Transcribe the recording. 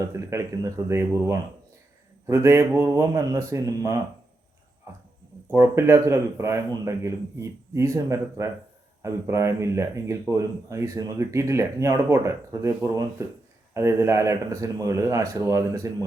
കളിക്കുന്ന ഹൃദയപൂർവ്വമാണ്. ഹൃദയപൂർവ്വം എന്ന സിനിമ കുഴപ്പമില്ലാത്തൊരു അഭിപ്രായം ഉണ്ടെങ്കിലും ഈ സിനിമയുടെ അത്ര അഭിപ്രായമില്ല. എങ്കിൽ പോലും ഈ സിനിമ കിട്ടിയിട്ടില്ല. ഇനി അവിടെ പോട്ടെ. ഹൃദയപൂർവ്വം, അതായത് ലാലേട്ടന്റെ സിനിമകൾ, ആശീർവാദിന്റെ സിനിമകൾ.